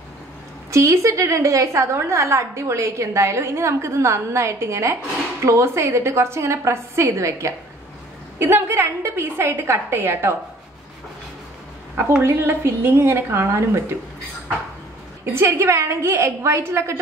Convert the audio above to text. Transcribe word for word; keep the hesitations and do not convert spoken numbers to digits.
Cheese ഇട്ടിട്ടുണ്ട് guys, അതുകൊണ്ട് നല്ല അടിപൊളിയായിരിക്കും എന്തായാലും. ഇനി നമുക്കിത് നന്നായിട്ട് ഇങ്ങനെ ക്ലോസ് ചെയ്തിട്ട് കുറച്ചിങ്ങനെ പ്രസ് ചെയ്ത് വെക്കാം. ഇത് നമുക്ക് രണ്ട് പീസായിട്ട് കട്ട് ചെയ്യാം കേട്ടോ. അപ്പൊ ഉള്ളിലുള്ള ഫില്ലിങ് ഇങ്ങനെ കാണാനും പറ്റും. ഇത് ശരിക്കും വേണമെങ്കിൽ എഗ് വൈറ്റിലൊക്കെ ഇട്ട്.